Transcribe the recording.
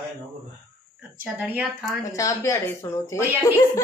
अच्छा, धनिया था नहीं। अच्छा, आप भी अड़े सुनो थे। और ये मिक्स।